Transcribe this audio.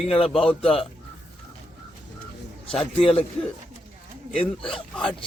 சிங்கள பௌத்த சக்திகளுக்கு எந்த ஆட்சி.